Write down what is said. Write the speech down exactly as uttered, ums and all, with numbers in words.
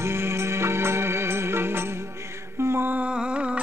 ये।